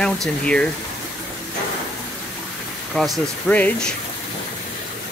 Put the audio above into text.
Mountain here. Across this bridge.